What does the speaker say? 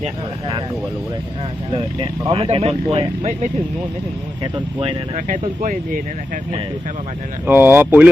เนี่ยนั่งดูก็รู้เลย ใช่ เลยเนี่ย อ๋อมันจะไม่ แค่ต้นกล้วย ไม่ถึงนู่นไม่ถึงนู่น แค่ต้นกล้วยนั่นนะ แค่ต้นกล้วยเองนั่นแหละแค่หมดอยู่แค่ประมาณนั้นแหละ อ๋อปุ๋ย